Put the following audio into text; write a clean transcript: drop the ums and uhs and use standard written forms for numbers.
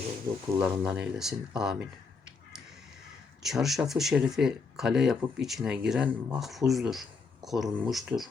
Olduğu kullarından eylesin. Amin. Çarşafı şerifi kale yapıp içine giren mahfuzdur, korunmuştur.